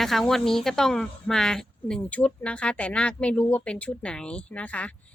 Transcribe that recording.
นะคะงวดนี้ก็ต้องมาหนึ่งชุดนะคะ แต่นาคไม่รู้ว่าเป็นชุดไหนนะคะ